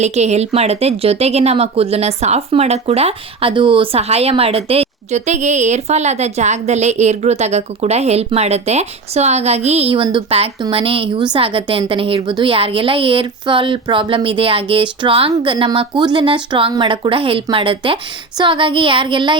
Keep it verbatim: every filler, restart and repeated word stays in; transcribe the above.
Help ಮಾಡುತ್ತೆ. ಜೊತೆಗೆ ನಮ್ಮ ಕೂದಲನ್ನ ಸಾಫ್ಟ್ ಮಾಡೋಕ್ಕೆ ಕೂಡ ಅದು ಸಹಾಯ ಮಾಡುತ್ತೆ. ಜೊತೆಗೆ ಏರ್ ಫಾಲ್ ಆದ ಜಾಗದಲ್ಲೇ ಏರ್ ಗ್ರೋತ್ ಆಗೋಕ್ಕೂ ಕೂಡ ಹೆಲ್ಪ್ ಮಾಡುತ್ತೆ. ಸೊ ಹಾಗಾಗಿ ಈ ಒಂದು ಪ್ಯಾಕ್ ತುಂಬಾ ಯೂಸ್ ಆಗುತ್ತೆ ಅಂತಲೇ ಹೇಳ್ಬೋದು. ಯಾರಿಗೆಲ್ಲ hair fall problem ಇದೆ, ಹಾಗೆ ಸ್ಟ್ರಾಂಗ್ ನಮ್ಮ ಕೂದಲನ್ನ ಸ್ಟ್ರಾಂಗ್ ಮಾಡೋಕ್ಕೆ ಕೂಡ ಹೆಲ್ಪ್ ಮಾಡುತ್ತೆ. ಸೊ ಹಾಗಾಗಿ ಯಾರಿಗೆಲ್ಲ.